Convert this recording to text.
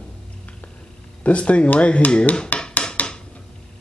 This thing right here.